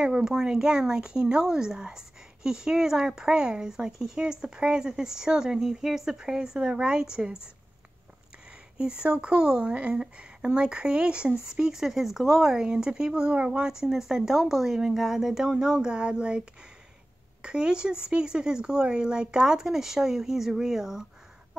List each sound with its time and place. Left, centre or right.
0.0 s speech: centre
8.7 s speech: centre